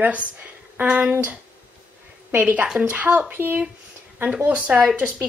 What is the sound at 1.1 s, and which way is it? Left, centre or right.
Speech, right.